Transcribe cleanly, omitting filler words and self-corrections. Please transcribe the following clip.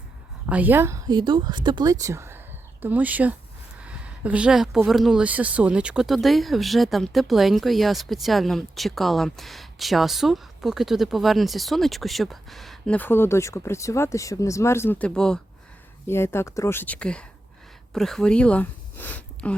А я йду в теплицю, тому що вже повернулося сонечко туди, вже там тепленько. Я спеціально чекала часу, поки туди повернеться сонечко, щоб не в холодочку працювати, щоб не змерзнути, бо я і так трошечки прихворіла.